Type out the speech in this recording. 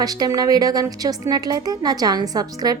First time నా video కనుక చూస్తున్నట్లయితే నా ఛానల్ సబ్స్క్రైబ్.